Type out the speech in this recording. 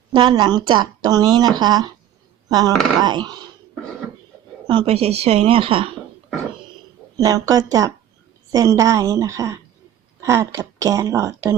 ด้านหลังจักรตรงนี้นะคะ วางลงไป วางไปเฉยๆเนี่ยค่ะ แล้วก็จับเส้นด้ายนี้นะคะ พาดกับแกนหลอดตัว